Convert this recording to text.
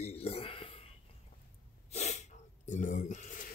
You know.